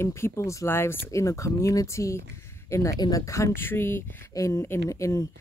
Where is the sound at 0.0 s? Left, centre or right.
Left.